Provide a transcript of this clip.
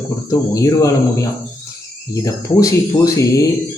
கொடுத்து உயிர் வாழ முடியும். இதை பூசி பூசி.